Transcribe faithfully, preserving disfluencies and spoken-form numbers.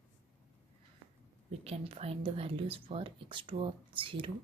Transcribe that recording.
We can find the values for x two of zero.